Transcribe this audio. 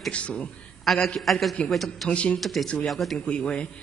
特殊，啊，阁经过重新足济资料，阁定规划。